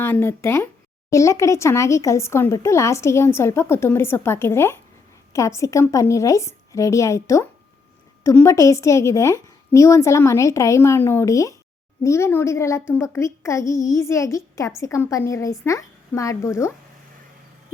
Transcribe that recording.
ಅನ್ನುತ್ತೆ. ಎಲ್ಲ ಕಡೆ ಚೆನ್ನಾಗಿ ಕಲಿಸ್ಕೊಂಡ್ಬಿಟ್ಟು ಲಾಸ್ಟಿಗೆ ಒಂದು ಸ್ವಲ್ಪ ಕೊತ್ತಂಬರಿ ಸೊಪ್ಪು ಹಾಕಿದರೆ capsicum paneer rice ready ಆಯಿತು. ತುಂಬ ಟೇಸ್ಟಿಯಾಗಿದೆ. ನೀವು ಒಂದು ಸಲ ಮನೇಲಿ ಟ್ರೈ ಮಾಡಿ ನೋಡಿ. ನೀವೇ ನೋಡಿದ್ರಲ್ಲ, ತುಂಬ ಕ್ವಿಕ್ಕಾಗಿ ಈಸಿಯಾಗಿ ಕ್ಯಾಪ್ಸಿಕಮ್ ಪನ್ನೀರ್ ರೈಸ್ನ ಮಾಡ್ಬೋದು.